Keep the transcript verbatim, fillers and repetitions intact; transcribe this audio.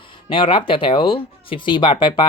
แนวรับแถวๆ สิบสี่ บาทปลาย